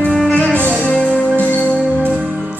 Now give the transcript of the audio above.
(no speech)